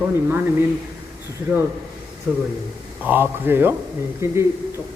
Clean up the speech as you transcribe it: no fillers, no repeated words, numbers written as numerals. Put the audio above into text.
돈이 많으면 수수료가 적어요. 아, 그래요? 예, 근데.